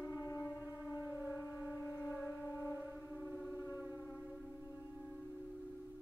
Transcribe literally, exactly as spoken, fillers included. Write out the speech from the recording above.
(no speech)